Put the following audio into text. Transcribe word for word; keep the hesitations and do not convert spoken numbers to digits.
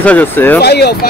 사셨어요? Fire.